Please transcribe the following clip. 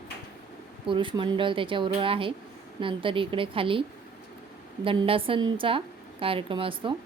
पुरुष मंडळ त्याच्याबरोबर आहे. नंतर इकडे खाली दंडासनचा कार्यक्रम असतो.